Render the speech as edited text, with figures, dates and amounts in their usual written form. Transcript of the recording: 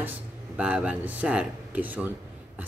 Va a avanzar, que son